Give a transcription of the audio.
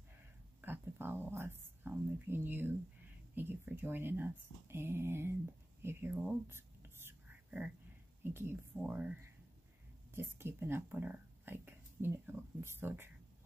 Got to follow us. If you're new, thank you for joining us. And if you're old subscriber, thank you for just keeping up with our, like, you know, I'm still.